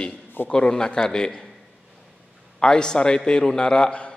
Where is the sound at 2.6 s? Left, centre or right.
Left.